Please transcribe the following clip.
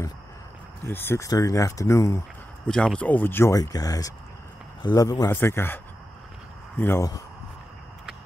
It's 6:30 in the afternoon, which I was overjoyed, guys. I love it when I think I, you know,